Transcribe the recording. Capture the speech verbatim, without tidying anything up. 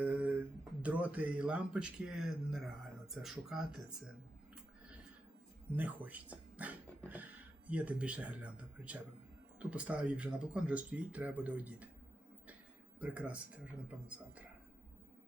Дроти і лампочки нереально. Це шукати, це не хочеться. Є тим більше гірлянда причепимо. Тут поставив її вже на балкон, вже стоїть, треба буде одіти. Прикрасити вже, напевно, завтра.